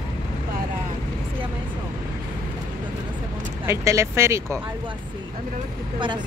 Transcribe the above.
Para, ¿cómo se llama eso? Donde uno se monta. El teleférico. Algo así. Ah, mira aquí. Para.